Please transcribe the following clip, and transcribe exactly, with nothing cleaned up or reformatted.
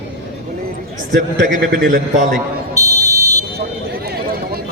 স্টেপটাকে মেপে নিলেন পালিং।